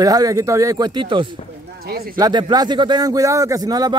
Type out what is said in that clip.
Cuidado, que aquí todavía hay cuetitos. Sí. Las de plástico tengan cuidado que si no las van.